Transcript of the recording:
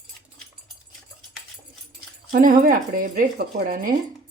અને હવે આપણે બ્રેડ પકોડાને